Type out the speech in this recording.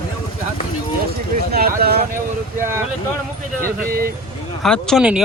790 રૂપિયા. 790.